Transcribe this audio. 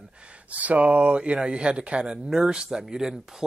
So, you had to kind of nurse them. You didn't play.